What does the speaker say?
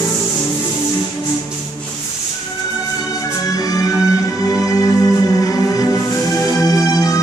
(no speech)